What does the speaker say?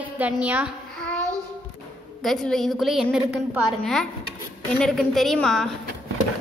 Dhanya. Hi. Guys, இதுக்குள்ளே என்ன இருக்குன்னு பாருங்கள். என்ன இருக்குன்னு தெரியுமா?